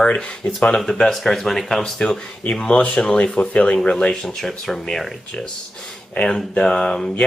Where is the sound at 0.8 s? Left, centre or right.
Centre.